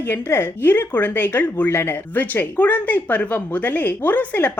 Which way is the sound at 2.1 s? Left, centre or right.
Left.